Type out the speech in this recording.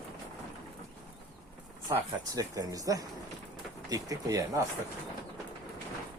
Sarkaç çileklerimizi de diktik ve yerine astık.